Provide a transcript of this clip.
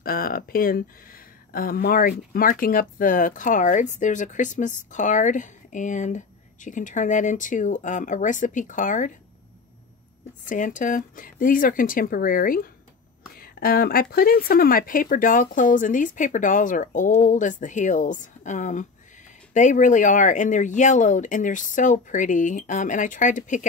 pen marking up the cards. There's a Christmas card, and she can turn that into a recipe card. Santa. These are contemporary. I put in some of my paper doll clothes, and these paper dolls are old as the hills. They really are, and they're yellowed, and they're so pretty. And I tried to pick